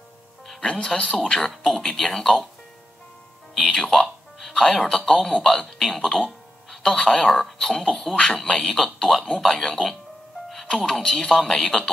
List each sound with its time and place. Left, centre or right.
0.6 s speech: left
0.8 s speech: centre
1.5 s speech: centre
3.5 s music: centre
4.6 s speech: centre